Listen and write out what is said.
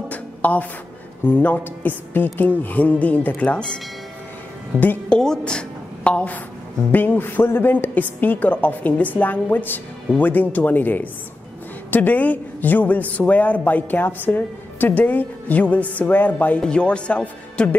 Of not speaking Hindi in the class, the oath of being fluent speaker of English language within 20 days. Today you will swear by Kaap sir. Today you will swear by yourself. Today.